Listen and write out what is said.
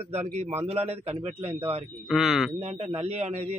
దానికి మందులు అనేది కనిపెట్టలే ఇంతవరకు. ఏంటంటే నల్లి అనేది.